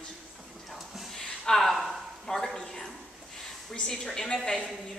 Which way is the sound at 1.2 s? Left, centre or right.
Centre.